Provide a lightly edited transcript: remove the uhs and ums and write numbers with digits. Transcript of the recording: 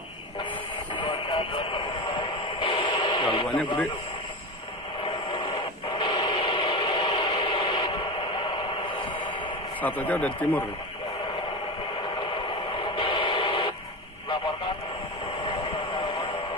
Gangguannya gede. Satunya udah di timur.